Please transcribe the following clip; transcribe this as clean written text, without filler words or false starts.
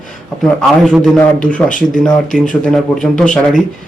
আপনার 250 দিনার, 280 দিনার, 300 দিনার পর্যন্ত স্যালারি।